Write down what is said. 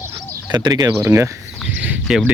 கத்திரிக்காய் பாருங்கள் எப்படி.